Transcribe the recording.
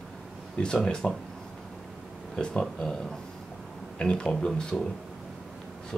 This one has not any problem. So.